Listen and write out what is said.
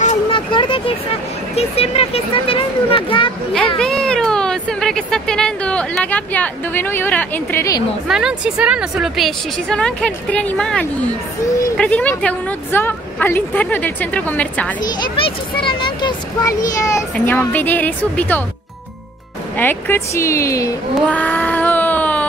Una corda che sembra che sta tenendo una gabbia. È vero, sembra che sta tenendo la gabbia dove noi ora entreremo. Ma non ci saranno solo pesci, ci sono anche altri animali. Sì. Praticamente è uno zoo all'interno del centro commerciale. Sì, e poi ci saranno anche squali e... Andiamo a vedere subito. Eccoci! Wow!